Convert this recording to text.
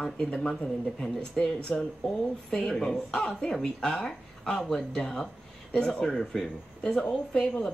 In the month of Independence, there's an old fable. Oh, there we are. Our dove. That's your fable. There's an old fable.